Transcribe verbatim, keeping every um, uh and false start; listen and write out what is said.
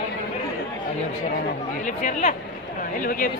ಎಲ್ಲಿ ಎಬ್ಸ್ಯಾರಲ್ಲ? ಎಲ್ಲಿ ಹೋಗಿ?